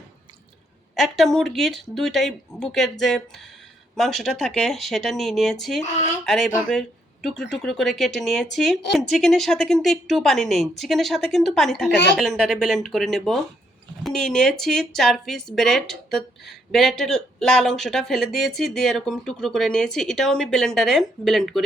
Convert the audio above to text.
একটা মুরগির দুইটাই বুকের যে মাংসটা থাকে সেটা নিয়ে নিয়েছি, আর এইভাবে টুকরো টুকরো করে কেটে নিয়েছি। চিকেনের সাথে কিন্তু একটু পানি নেই, চিকেনের সাথে কিন্তু পানি থাকা যাবে। ব্লেন্ডারে ব্লেন্ড করে নেব। নিয়ে নিয়েছি 4 পিস ব্রেড। তো ব্রেডের লাল অংশটা ফেলে দিয়েছি, দিয়ে এরকম টুকরো করে নিয়েছি। এটাও আমি ব্লেন্ডারে ব্লেন্ড করে।